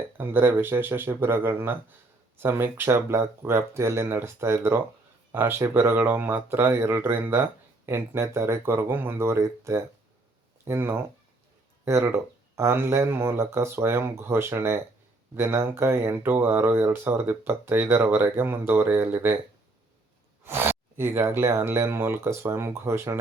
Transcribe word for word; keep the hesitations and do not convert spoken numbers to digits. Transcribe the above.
ಅಂದರೆ ವಿಶೇಷ ಶಿಬಿರಗಳನ್ನ ಸಮೀಕ್ಷಾ ಬ್ಲಾಕ್ ವ್ಯಾಪ್ತಿಯಲ್ಲಿ ನಡೆಸ್ತಾ ಇದ್ರು. ಆ ಶಿಬಿರಗಳು ಮಾತ್ರ ಎರಡರಿಂದ ಎಂಟನೇ ತಾರೀಕುವರೆಗೂ ಮುಂದುವರಿಯುತ್ತೆ. ಇನ್ನು ಎರಡು, ಆನ್ಲೈನ್ ಮೂಲಕ ಸ್ವಯಂ ಘೋಷಣೆ ದಿನಾಂಕ ಎಂಟು ಆರು ಎರಡು ಸಾವಿರದ ಇಪ್ಪತ್ತೈದರವರೆಗೆ ಮುಂದುವರಿಯಲಿದೆ. ಈಗಾಗಲೇ ಆನ್ಲೈನ್ ಮೂಲಕ ಸ್ವಯಂ ಘೋಷಣೆ.